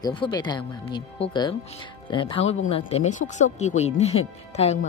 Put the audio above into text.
후배 다육맘님 혹은 방울복랑 때문에 속 썩이고 있는 다육맘.